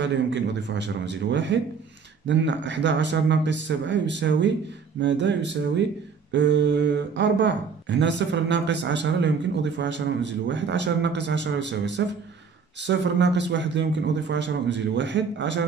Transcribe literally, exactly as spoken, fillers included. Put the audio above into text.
لا يمكن أضيف عشرة وأنزل واحد. إذن أحد عشر ناقص سبعة يساوي ماذا؟ يساوي آه أربعة. هنا صفر ناقص عشرة لا يمكن أضيف عشرة وأنزل واحد. عشرة ناقص عشرة يساوي صفر. صفر ناقص واحد لا يمكن أضيف عشرة وأنزل واحد. عشرة.